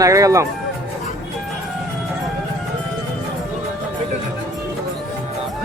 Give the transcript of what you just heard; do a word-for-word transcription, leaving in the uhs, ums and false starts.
ఎక్కడికి వెళ్దాం?